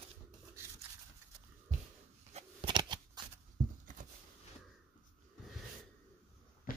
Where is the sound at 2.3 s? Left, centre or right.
Right.